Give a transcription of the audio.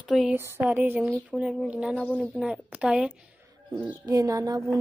तो ये सारे जंगली फूल हैं, नाना अबू ने बताया, ये नाना अबू।